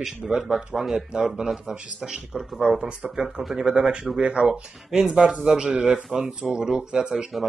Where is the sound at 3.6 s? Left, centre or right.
Right.